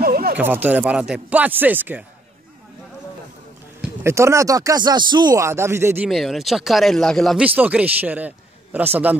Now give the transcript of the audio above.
Che ha fatto delle parate pazzesche. È tornato a casa sua Davide Di Meo nel Ciaccarella, che l'ha visto crescere, però sta dando